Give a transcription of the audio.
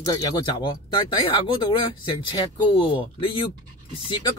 有個閘喎，但係底下嗰度咧成尺高嘅喎，你要攝一個。